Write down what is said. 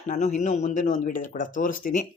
ನಾನು ಇನ್ನೂ ಮುಂದಿನ ಒಂದು ವಿಡಿಯೋದಲ್ಲಿ ಕೂಡ ತೋರಿಸ್ತೀನಿ.